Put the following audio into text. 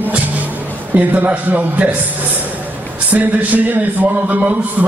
International guests. Cindy Sheehan is one of the most